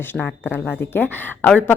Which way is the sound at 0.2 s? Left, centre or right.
Left.